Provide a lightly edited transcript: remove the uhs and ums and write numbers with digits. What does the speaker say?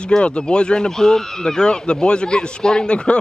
Girls, the boys are in the pool. The boys are getting squirting the girls.